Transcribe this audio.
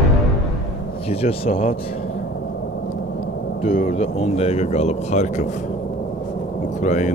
Gecə saat 4-ə 10 dəqiqə qalıb Xarkov, Ukrayna.